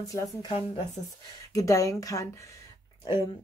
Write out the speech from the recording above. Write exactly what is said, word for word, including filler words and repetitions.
Uns lassen kann, dass es gedeihen kann. Ähm,